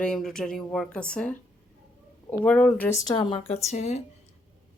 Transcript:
Embroidery work আছে। Overall ড্রেসটা আমার কাছে।